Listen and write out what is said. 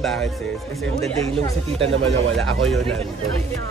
Bakit, sis? Kasi the day nung si tita naman nawala, ako yun nandun.